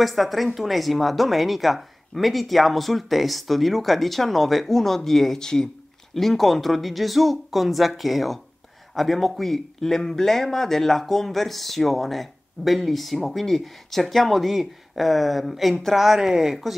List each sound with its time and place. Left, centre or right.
0.0 s speech: centre